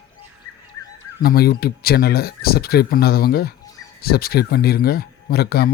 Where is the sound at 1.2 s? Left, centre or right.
Left.